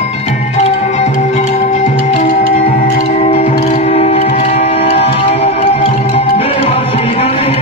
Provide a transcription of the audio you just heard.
(no speech)